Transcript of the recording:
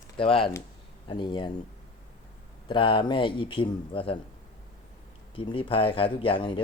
แต่ว่าอันนี้อัน ตราแม่อีพิมพ์ว่าซั่น พิมพ์รีพายขายทุกอย่างอันนี้เด้อ